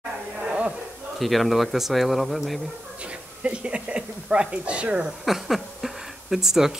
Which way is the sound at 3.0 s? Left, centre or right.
Centre.